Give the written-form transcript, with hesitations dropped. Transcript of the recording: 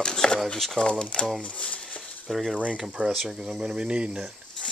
So I just called them, told them better get a ring compressor because I'm going to be needing it.